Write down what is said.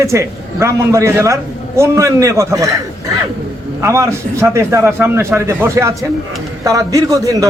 ব্রাহ্মণবাড়িয়া জেলার উন্নয়ন নিয়ে কথা বলা। আমার সাথে যারা সামনে সারিতে বসে আছেন তারা দীর্ঘদিন।